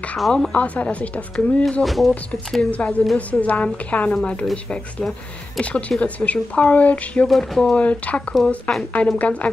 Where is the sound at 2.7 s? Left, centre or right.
Left.